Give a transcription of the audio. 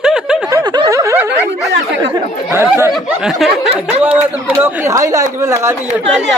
जो तुम ब्लॉग की हाईलाइट में लगा दी।